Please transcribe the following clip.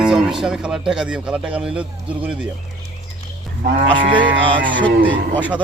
অবশ্যই আমি খালার টাকা দিই, খালার টাকা নিলে দূর করে দিই। আসলে সত্যি অসাধারণ।